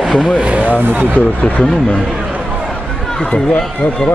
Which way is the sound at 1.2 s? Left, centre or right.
Left.